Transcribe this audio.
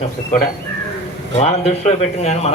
కూడా వాళ్ళని దృష్టిలో పెట్టుకుని కానీ మన.